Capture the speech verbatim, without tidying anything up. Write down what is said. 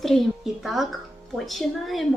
І так, починаємо!